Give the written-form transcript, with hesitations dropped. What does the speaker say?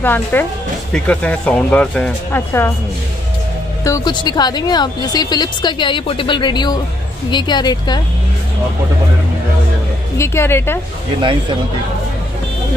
दुकान पे? स्पीकर्स हैं, साउंड बार्स हैं। अच्छा, तो कुछ दिखा देंगे आप? जैसे फिलिप्स का क्या है ये पोर्टेबल रेडियो, ये क्या रेट का है? और पोर्टेबल रेडियो मिल जाएगा ये वाला। ये क्या रेट है? ये 970।